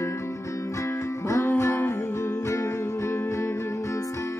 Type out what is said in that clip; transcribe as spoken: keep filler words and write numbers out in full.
My eyes.